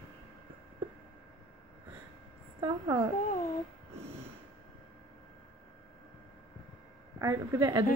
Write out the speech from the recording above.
Stop. Stop. I'm gonna end.